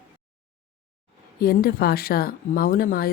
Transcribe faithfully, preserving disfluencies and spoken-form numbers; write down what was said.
എന്റെ ഭാഷ മൗനമായ.